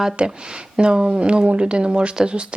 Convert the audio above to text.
Нову людину можете зустріти.